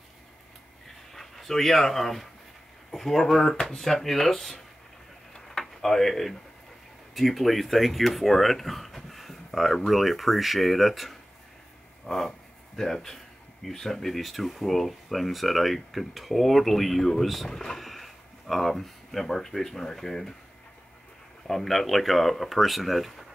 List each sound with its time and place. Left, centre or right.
1.1 s speech: centre
3.5 s speech: left
3.8 s speech: centre
5.3 s a sound: centre
5.8 s speech: centre
12.1 s speech: centre
17.5 s speech: centre
17.7 s speech: centre
21.5 s speech: centre